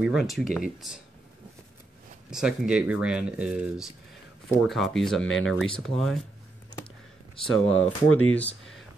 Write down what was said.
We run 2 gates. The second gate we ran is 4 copies of Mana Resupply. So for these,